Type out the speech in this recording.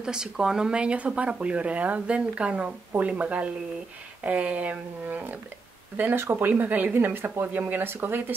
Όταν σηκώνομαι νιώθω πάρα πολύ ωραία, δεν κάνω πολύ μεγάλη, δεν ασκώ πολύ μεγάλη δύναμη στα πόδια μου για να σηκωθώ, γιατί